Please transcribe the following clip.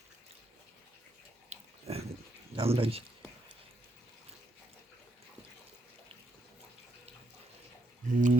দারুণ লাগছে।